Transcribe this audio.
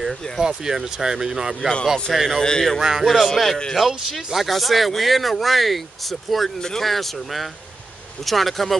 Coffee Entertainment. You know, we got Volcano here around here. What up, Macdocious? Like I said, we in the rain supporting the cancer, man. We're trying to come up.